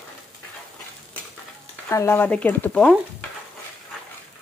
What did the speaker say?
நல்லா வதக்கி எடுத்துப்போம்.